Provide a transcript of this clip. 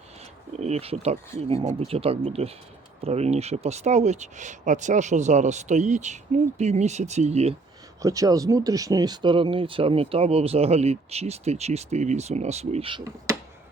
Якщо так, мабуть, отак буде правильніше поставити. А ця, що зараз стоїть, ну, півмісяці є. Хоча з внутрішньої сторони ця метабо взагалі чистий-чистий різ у нас вийшов.